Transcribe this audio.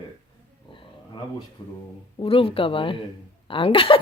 안아보고 싶어도 울어볼까봐. 네. 안 가.